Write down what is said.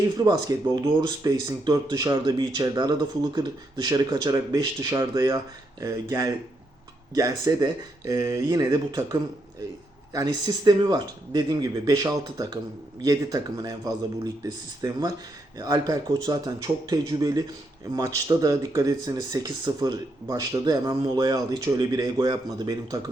Keyifli basketbol, doğru spacing, 4 dışarıda bir içeride. Arada Fluker dışarı kaçarak 5 dışarıdaya gelse de yine de bu takım yani sistemi var. Dediğim gibi 5-6 takım, 7 takımın en fazla bu ligde sistemi var. Alper Koç zaten çok tecrübeli. Maçta da dikkat etseniz 8-0 başladı. Hemen molaya aldı. Hiç öyle bir ego yapmadı. Benim takım